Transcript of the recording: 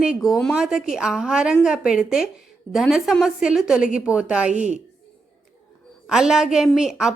గోమాతకి ఆహారంగా పెడితే ధన సమస్యలు తొలగిపోతాయి. అలాగే మీ